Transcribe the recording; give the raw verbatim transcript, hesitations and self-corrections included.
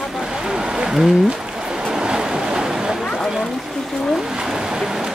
Mhm. Habe ich auch noch nicht gesehen.